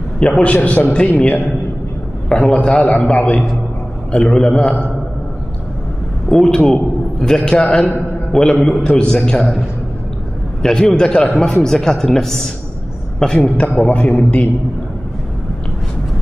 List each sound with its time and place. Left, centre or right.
0.2 s a man's voice: left
2.2 s a man's voice: centre
6.2 s a man's voice: centre
10.6 s a man's voice: centre
13.7 s a man's voice: left